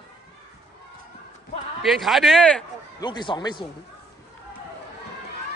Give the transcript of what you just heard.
เปลี่ยนขาดี ลูกที่สองไม่สูง